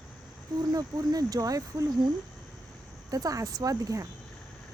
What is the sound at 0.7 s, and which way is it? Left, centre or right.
Speech, right.